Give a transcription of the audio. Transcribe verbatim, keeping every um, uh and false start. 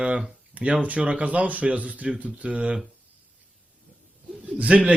Я вчора казав, що я зустрів тут е, земля.